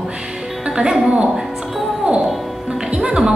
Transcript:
なんかでもそこをなんか今のま